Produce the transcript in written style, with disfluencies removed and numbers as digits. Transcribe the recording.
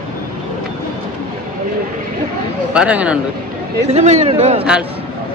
പടം എങ്ങനെയുണ്ട്? സിനിമ എങ്ങനെയുണ്ട്?